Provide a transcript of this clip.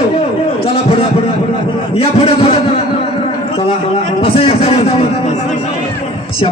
चला पुढे या, पुढे चला, चला बसा. एकदा.